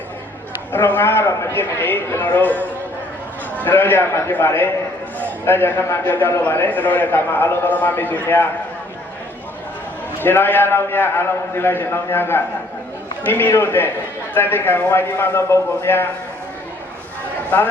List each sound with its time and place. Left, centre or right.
0.7 s a man's voice: left
10.2 s a man's voice: left
17.5 s a man's voice: left